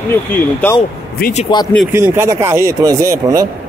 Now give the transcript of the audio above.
Mil quilos. Então, 24 mil quilos em cada carreta, um exemplo, né?